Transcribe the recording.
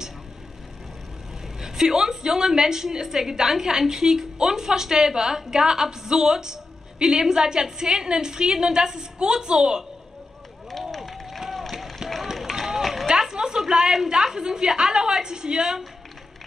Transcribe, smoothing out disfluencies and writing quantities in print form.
Für uns junge Menschen ist der Gedanke an Krieg unvorstellbar, gar absurd. Wir leben seit Jahrzehnten in Frieden und das ist gut so. Das muss so bleiben, dafür sind wir alle heute hier.